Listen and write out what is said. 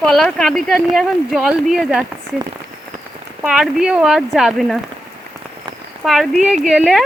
কলার কাঁদিটা নিয়ে এখন জল দিয়ে যাচ্ছে, পাড় দিয়ে ও আর যাবে না, পাড় দিয়ে গেলে।